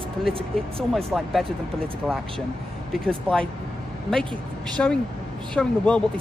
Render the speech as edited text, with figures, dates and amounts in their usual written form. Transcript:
It's almost like better than political action, because by showing the world what these